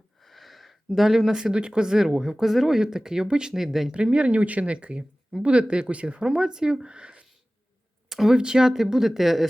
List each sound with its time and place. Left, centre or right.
0.2 s speech: centre; by 3.5 s right
3.5 s speech: centre
3.9 s speech: right
6.4 s speech: centre
8.1 s speech: centre